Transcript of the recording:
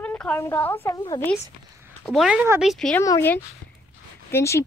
In the car and we got all 7 puppies. One of the puppies peed on Morgan. Then she